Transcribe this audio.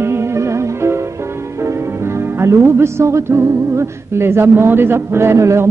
À l'aube sans retour, les amants désapprennent leur